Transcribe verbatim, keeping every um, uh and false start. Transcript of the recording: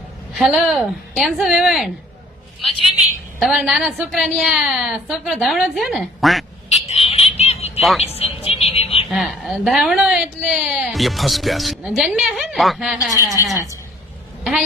Hello, કેમ છો વેવણ? તમારા નાના છોકરાની આ છોકરો ધાવણો થયો ને? હા, ધાવણો એટલે ये फंस गया। જન્મ્યા હે ને? હા હા હા હા હા.